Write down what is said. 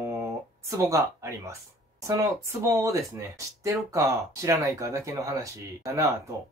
ツボがあります。そのツボをですね、知ってるか知らないかだけの話かなと。